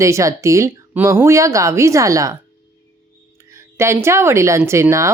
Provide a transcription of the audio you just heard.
प्रदेशातील महू या गावी झाला. त्यांच्या वडिलांचे नाव.